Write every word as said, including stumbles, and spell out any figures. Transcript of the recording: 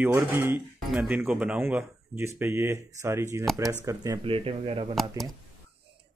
और भी मैं दिन को बनाऊंगा जिस पे ये सारी चीज़ें प्रेस करते हैं, प्लेटें वगैरह बनाते हैं।